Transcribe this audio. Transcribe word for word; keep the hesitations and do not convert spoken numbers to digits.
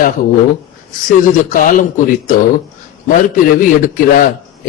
சிறிது காலம் குறித்தோ மறுபிறவி எடுக்கிறார்.